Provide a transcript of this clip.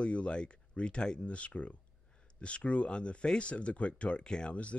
You like, retighten the screw. The screw on the face of the QuickTorq cam is the